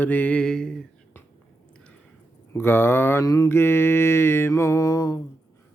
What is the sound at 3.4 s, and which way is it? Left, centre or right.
Mantra, left.